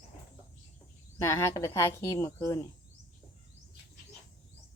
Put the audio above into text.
หน้าฮักก็ได้ทาครีมเมื่อคืนนี่